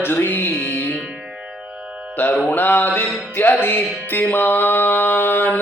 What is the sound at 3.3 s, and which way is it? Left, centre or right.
Music, left.